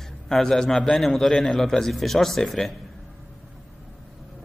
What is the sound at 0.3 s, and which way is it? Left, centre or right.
A man's voice, centre.